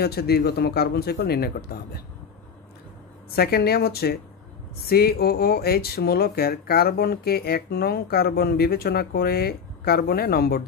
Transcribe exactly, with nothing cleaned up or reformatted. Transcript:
হচ্ছে দীর্ঘতম কার্বন শিকল নির্ণয় করতে হবে। সেকেন্ড নিয়ম হচ্ছে সিওওএইচ মূলকের কার্বনকে এক নং কার্বন বিবেচনা করে কার্বনে নম্বর।